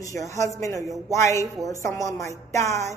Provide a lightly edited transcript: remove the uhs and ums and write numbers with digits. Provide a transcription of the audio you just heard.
your husband or your wife, or someone might die.